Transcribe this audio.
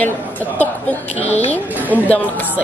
الطوكبوكي ونبداو نقصيو.